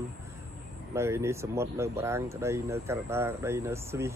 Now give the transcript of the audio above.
នៅឯនេះសមុទ្រនៅបារាំងក្តីនៅកាណាដាក្តីនៅស្វីស។